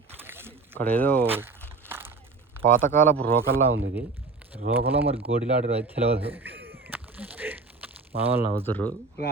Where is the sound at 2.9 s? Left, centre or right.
Centre.